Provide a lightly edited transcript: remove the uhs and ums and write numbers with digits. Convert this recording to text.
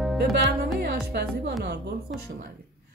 به برنامه آشپزی با نارگل خوش اومدید.